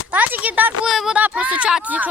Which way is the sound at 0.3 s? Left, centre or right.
Centre.